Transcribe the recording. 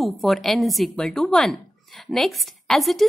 for n is equal to 1. Next, as it is